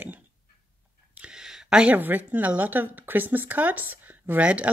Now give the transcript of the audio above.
I have written a lot of Christmas cards, read a